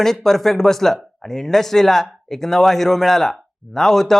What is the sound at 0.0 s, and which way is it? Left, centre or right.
Speech, centre.